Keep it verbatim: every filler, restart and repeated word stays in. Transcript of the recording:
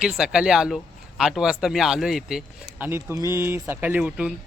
सकाळी आलो, आठ वाजता मी आलो इथे आणि तुम्ही सकाळी उठून.